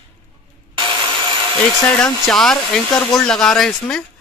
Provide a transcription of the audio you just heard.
एक साइड हम 4 anchor bolt लगा रहे हैं इसमें।